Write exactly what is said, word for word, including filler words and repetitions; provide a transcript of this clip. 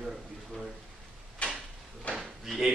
B squared. The A.